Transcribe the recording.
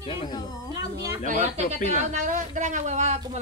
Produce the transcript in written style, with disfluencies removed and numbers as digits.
Claudia. Cállate que te da una gran ahuevada como